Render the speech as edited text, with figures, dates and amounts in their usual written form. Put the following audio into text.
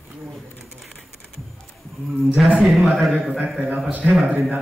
ಜಾಸ್ತಿ ಏನು ಮಾತಾಡ್ಬೇಕು ಗೊತ್ತಾಗ್ತಾ ಇಲ್ಲ, ಫಸ್ಟ್ ಟೈಮ್ ಆದ್ರಿಂದ.